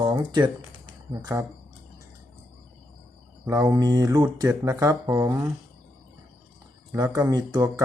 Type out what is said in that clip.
27นะครับ เรามีรูด7นะครับผม แล้วก็มีตัว